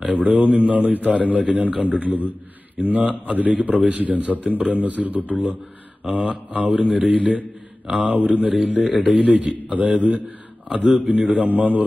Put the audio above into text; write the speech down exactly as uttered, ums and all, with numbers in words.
എവിടെയോ നിന്നാണ് ഈ താരങ്ങളെയൊക്കെ ഞാൻ കണ്ടിട്ടുള്ളത്. ഇന്ന് അതിലേക്ക് പ്രവേശിക്കാൻ സത്യൻ പ്രേം നസീർ തൊട്ടുള്ള ആ ആ ഒരു നിരയിലെ ആ ഒരു നിരയിലെ ഇടയിലേക്ക്, അതായത് അത് പിന്നീട് ഒരു അമ്മ എന്ന്.